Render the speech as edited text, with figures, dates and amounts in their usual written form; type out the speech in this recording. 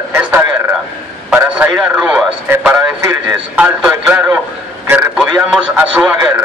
Esta guerra, para sair ás rúas e para dicirlles alto e claro que repudiamos a súa guerra.